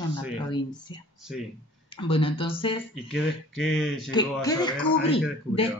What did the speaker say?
La provincia. Sí. Bueno, entonces... ¿Y qué llegó a saber? Descubrí? ¿Qué descubrió?